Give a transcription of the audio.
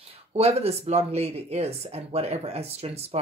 Whoever this blonde lady is and whatever has transpired.